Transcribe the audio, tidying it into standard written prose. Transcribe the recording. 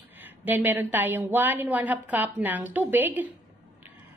Then, meron tayong 1 1/2 cup ng tubig.